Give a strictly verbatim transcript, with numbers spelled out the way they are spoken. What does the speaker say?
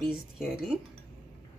ديالي.